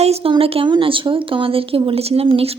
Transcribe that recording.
Guys, তোমরা কেমন আছো? তোমাদেরকে বলেছিলাম নেক্সট।